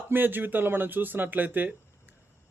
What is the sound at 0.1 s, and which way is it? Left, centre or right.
A man's voice, right.